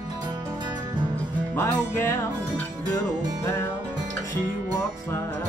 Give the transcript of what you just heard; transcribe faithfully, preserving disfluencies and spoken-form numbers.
My old gal, good old pal, she walks like.